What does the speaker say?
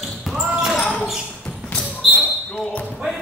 Goal.